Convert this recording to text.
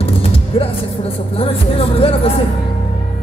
Gracias por los aplausos. Claro que sí.